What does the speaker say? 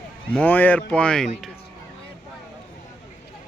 Moir point.